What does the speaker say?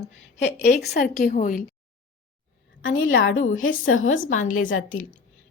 हे एकसारखे होईल आणि लाडू हे सहज बांधले जातील.